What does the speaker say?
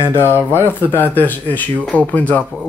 And right off the bat, this issue opens up